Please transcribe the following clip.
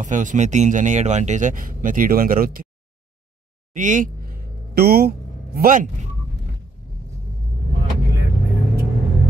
है, उसमें 3 जने एडवांटेज है। मैं 3 2 1 कर रहा हूँ। 3 2 1।